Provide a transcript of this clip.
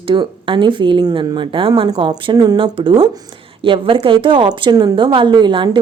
అని ఫీలింగ్ అనమాట. మనకు ఆప్షన్ ఉన్నప్పుడు ఎవరికైతే ఆప్షన్ ఉందో వాళ్ళు ఇలాంటి.